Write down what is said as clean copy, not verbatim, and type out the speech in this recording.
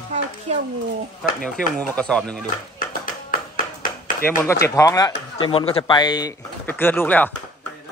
ข้าวเคี่ยวงู ข้าวเหนียวเขี้ยวงูมากระสอบหนึ่งดู เจมนก็เจ็บท้องแล้ว เจมนก็จะไปเกิดลูกแล้ว